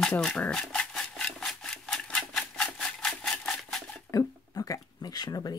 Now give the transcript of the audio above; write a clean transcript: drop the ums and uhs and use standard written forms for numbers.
Over. Oh, okay. Make sure nobody